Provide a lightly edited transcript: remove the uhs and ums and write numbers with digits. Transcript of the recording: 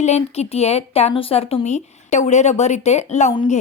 Length किती आहे त्यानुसार तुम्ही तेवढे रबर इथे लावून घ्यायचे.